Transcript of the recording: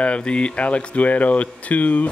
Have the Alex Duetto 2